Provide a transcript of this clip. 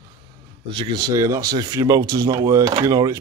As you can see, and that's if your motor's not working or it's